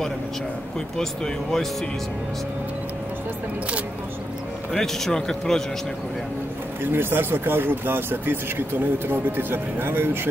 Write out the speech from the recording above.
Poremećaja koji postoji u vojsci i izvan vojske. Što ste mislili točno? Reći ću vam kad prođe još neko vrijeme. Iz ministarstva kažu da statistički to ne bi trebalo biti zabrinjavajuće.